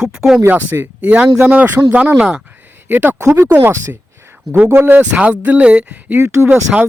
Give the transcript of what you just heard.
খুব কমই আছে। ইয়াং জেনারেশন জানে না, এটা খুবই কম আছে। গুগলে সার্চ দিলে, ইউটিউবে সার্চ।